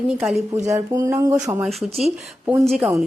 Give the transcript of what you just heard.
কালী পূজার পূর্ণাঙ্গ সময়সূচি পঞ্জিকা।